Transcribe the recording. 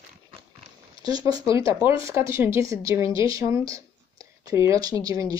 Rzeczpospolita Polska 1990, czyli rocznik 90.